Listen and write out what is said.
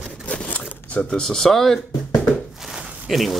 Set this aside. Anywhere.